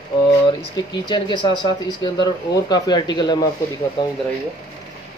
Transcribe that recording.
और इसके किचन के साथ साथ इसके अंदर और काफ़ी आर्टिकल है, मैं आपको दिखाता हूँ, इधर आइए।